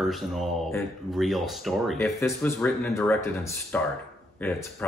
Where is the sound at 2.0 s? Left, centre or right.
Centre.